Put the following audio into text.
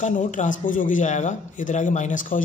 का no transpose हो के जाएगा, इधर आके माइनस का हो।